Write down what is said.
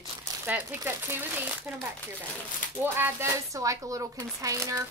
But picked up two of these. Put them back here, baby. We'll add those to like a little container.